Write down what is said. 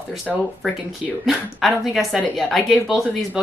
They're so freaking cute. I don't think I said it yet. I gave both of these books